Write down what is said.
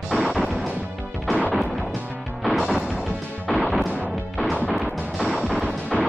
(no speech)